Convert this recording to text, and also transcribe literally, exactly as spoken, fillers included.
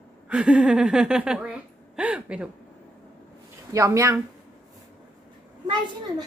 ถูกไหม ไม่ถูก ยอมยัง ไม่ใช่ไหม